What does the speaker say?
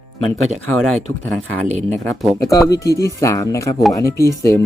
มันก็จะเข้าได้ทุกธนาคารเลยนะครับผมแล้วก็วิธีที่3นะครับผมอันนี้พี่เสริม